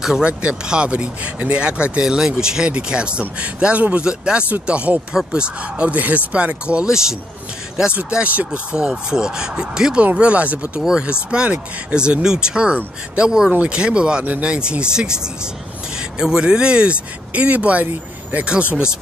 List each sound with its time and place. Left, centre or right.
0.2 s speech: right
8.0 s speech: right
8.5 s speech: centre
10.8 s speech: centre
11.2 s speech: right